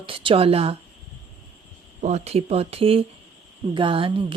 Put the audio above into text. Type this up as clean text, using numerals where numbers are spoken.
চলা, পথে পথে গান।